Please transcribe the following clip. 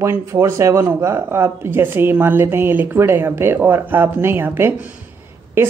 0.47 होगा। आप जैसे ये मान लेते हैं ये लिक्विड है यहाँ पे, और आपने यहाँ पे इस